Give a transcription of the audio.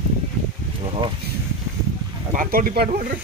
ଓହୋ। ଭାତ ଡିପାର୍ଟମେଣ୍ଟରେ।